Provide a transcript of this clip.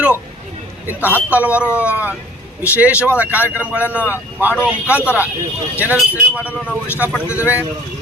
ಇಂಥ ಹತ್ತು ಹಲವಾರು ವಿಶೇಷವಾದ ಕಾರ್ಯಕ್ರಮಗಳನ್ನು ಮಾಡುವ ಮುಖಾಂತರ ಜನರ ಸೇವೆ ಮಾಡಲು ನಾವು ಇಷ್ಟಪಡ್ತಿದ್ದೇವೆ.